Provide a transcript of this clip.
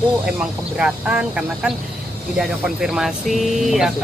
Emang keberatan karena kan tidak ada konfirmasi ya.